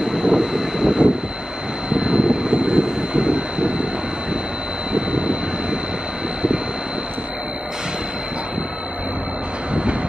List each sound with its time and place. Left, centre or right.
0.0 s vehicle: right
4.9 s vehicle: right